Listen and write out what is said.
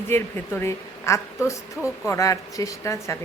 নিজের ভেতরে আত্মস্থ করার চেষ্টা চালিয়ে।